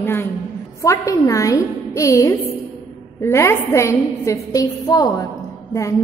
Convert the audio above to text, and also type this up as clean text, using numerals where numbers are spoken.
49. 49 is less than 54. Then